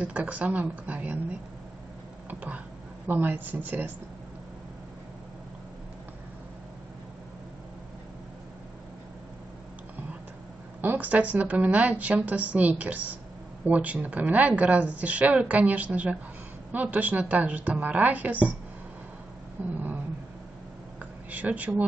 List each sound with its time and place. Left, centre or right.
0.0 s speech: centre
2.2 s a sound: centre
3.1 s speech: right
10.8 s speech: right
19.7 s a sound: right
21.0 s speech: centre